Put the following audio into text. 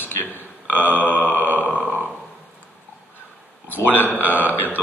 Воля это.